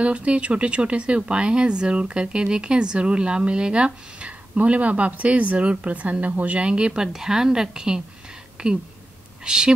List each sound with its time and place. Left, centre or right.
0.0 s speech: right